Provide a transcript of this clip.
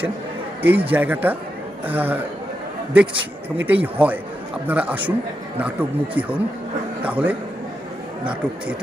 এই জায়গাটা দেখছি এবং এটাই হয়। আপনারা আসুন, নাটকমুখী হন, তাহলে নাটক থিয়েটার।